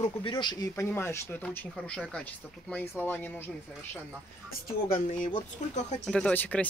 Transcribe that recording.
Руку берешь и понимаешь, что это очень хорошее качество. Тут мои слова не нужны совершенно. Стеганые, вот сколько хотите. Вот это очень красиво.